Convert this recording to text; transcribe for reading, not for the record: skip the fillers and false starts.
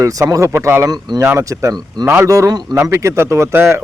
சமூக பற்றாளன் ஞானச்சித்தன். நாள்தோறும் நம்பிக்கை தத்துவத்தை